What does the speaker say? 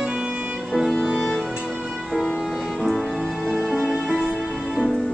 (no speech)